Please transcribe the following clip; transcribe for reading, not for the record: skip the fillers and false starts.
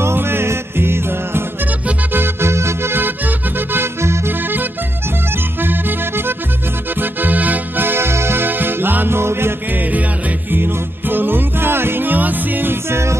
Prometida. La novia quería a Regino con un cariño sincero.